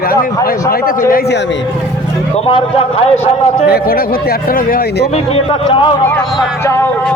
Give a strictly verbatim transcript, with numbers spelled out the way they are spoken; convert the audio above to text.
আমি ভয়- ভয়তে চলে আইছি আমি। তোমার যা খায়েশাত আছে, কোটা ঘুরতে একটারও বিয়ে হয়নি। তুমি কি এটা চাও না জান্নাত চাও?